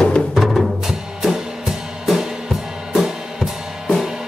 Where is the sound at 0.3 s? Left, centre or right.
Centre.